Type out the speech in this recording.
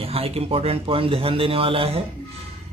यहाँ एक important point ध्यान देने वाला है।